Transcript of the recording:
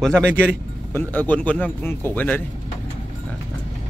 Cuốn sang bên kia đi. Cuốn sang cổ bên đấy đi.